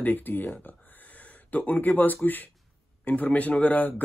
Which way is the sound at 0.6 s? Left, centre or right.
Left.